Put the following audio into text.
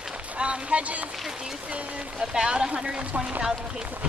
Hedges produces about 120,000 cases a